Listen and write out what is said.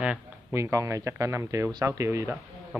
Ha. Nguyên con này chắc cỡ 5 triệu, 6 triệu gì đó.